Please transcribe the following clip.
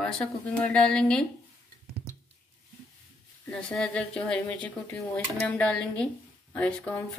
थोड़ा सा cooking oil डालेंगे। लहसुन अदरक जो हरी मिर्ची कुटी वो इसमें हम डालेंगे और इसको हम।